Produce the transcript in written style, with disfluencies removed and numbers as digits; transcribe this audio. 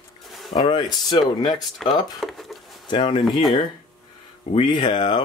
All right, so next up, down in here, we have